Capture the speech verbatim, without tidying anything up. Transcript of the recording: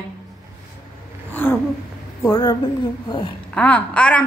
हाँ, आराम।